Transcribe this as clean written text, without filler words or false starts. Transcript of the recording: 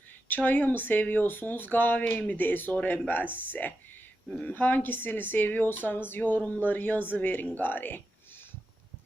Çayı mı seviyorsunuz, kahveyi mi diye sorayım ben size. Hangisini seviyorsanız yorumları yazıverin gari.